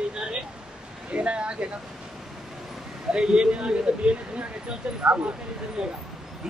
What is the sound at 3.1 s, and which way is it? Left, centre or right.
Speech, right.